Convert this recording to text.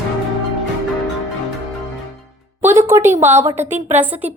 புதுக்கோட்டை மாவட்டத்தின் பிரசித்தி